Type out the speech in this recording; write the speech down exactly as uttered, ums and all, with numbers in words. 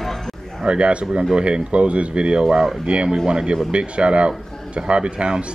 All right, guys, so we're gonna go ahead and close this video out. Again, we wanna give a big shout out to Hobbytown.